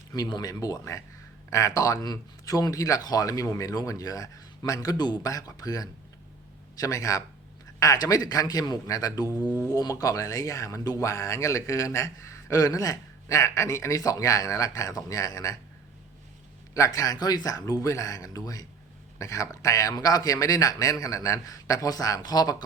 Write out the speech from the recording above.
มีโมเมนต์บวกนะ ตอนช่วงที่ละครแล้วมีโมเมนต์ร่วมกันเยอะ มันก็ดูมากกว่าเพื่อน ใช่ไหมครับ อาจจะไม่ถึงขั้นเข้มมุกนะ แต่ดูองค์ประกอบหลายๆอย่าง มันดูหวานกันเหลือเกินนะ เออ นั่นแหละอ่ะอันนี้สองอย่างนะ หลักฐานสองอย่างนะ หลักฐานข้อที่3รู้เวลากันด้วย นะครับ แต่มันก็โอเคไม่ได้หนักแน่นขนาดนั้น แต่พอ3ข้อประก